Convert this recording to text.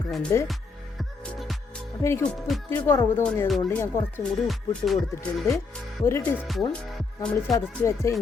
കൊടുക്കുന്നുണ്ട്. അപ്പോൾ എനിക്ക് ഉപ്പ് ഇത്തിരി കുറവ് തോന്നിയത് കൊണ്ട് ഞാൻ കുറച്ചും കൂടി ഉപ്പിട്ട് കൊടുത്തിട്ടുണ്ട്. 1 ടീസ്പൂൺ നമ്മൾ ചതച്ച് വെച്ച